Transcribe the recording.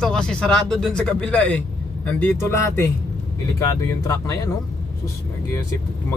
Ito kasi sarado dun sa kabila eh. Nandito lahat eh. Delikado yung truck na yan, oh. Sus,